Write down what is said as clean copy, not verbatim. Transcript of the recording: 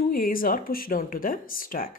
Two A's are pushed onto the stack.